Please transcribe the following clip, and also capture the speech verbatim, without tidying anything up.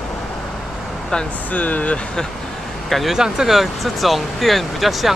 但是感觉上这个这种店比较像。